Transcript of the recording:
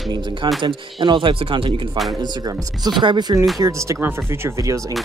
Memes and content, and all types of content you can find on Instagram. Subscribe if you're new here to stick around for future videos and